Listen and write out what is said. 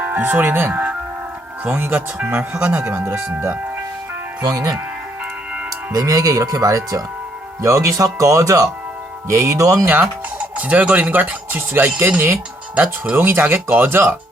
이 소리는 부엉이가 정말 화가 나게 만들었습니다. 부엉이는 매미에게 이렇게 말했죠. 여기서 꺼져! 예의도 없냐? 지절거리는 걸 닥칠 수가 있겠니? 나 조용히 자게 꺼져!